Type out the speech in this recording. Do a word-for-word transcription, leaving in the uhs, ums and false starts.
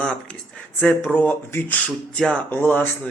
Слабкість, це про відчуття власної.